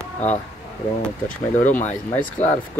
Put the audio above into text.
Ó, pronto, acho que melhorou mais. Mas claro, ficou